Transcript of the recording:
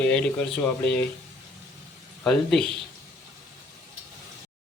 Add કરશું આપણે હલ્દી.